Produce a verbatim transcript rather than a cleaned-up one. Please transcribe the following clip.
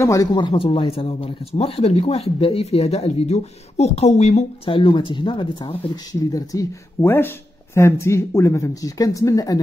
السلام عليكم ورحمة الله تعالى وبركاته. مرحبا بكم أحبائي في هذا الفيديو. أقوم تعلماتي. هنا غادي تعرف هذاك الشيء اللي درتيه واش فهمتيه ولا ما فهمتيش. كنتمنى أن.